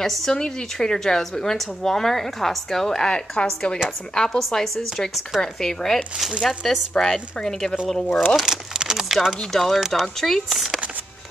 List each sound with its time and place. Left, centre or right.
0.0 s speech: centre
0.3 s a woman's voice: centre
4.4 s a woman's voice: centre
8.4 s speech: centre